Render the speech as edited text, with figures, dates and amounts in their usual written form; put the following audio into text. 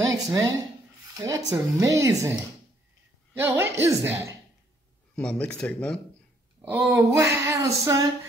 Thanks, man. Yeah, that's amazing. Yo, what is that? My mixtape, man. Oh, wow, son.